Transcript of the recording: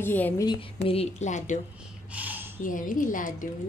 ये है मेरी लाडो, ये है मेरी लाडो।